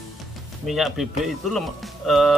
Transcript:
Minyak bebek itu.